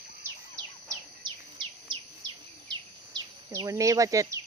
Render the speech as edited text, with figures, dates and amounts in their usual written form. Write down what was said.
วันนี้ว่าจะ